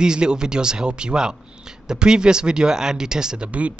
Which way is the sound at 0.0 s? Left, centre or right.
Right.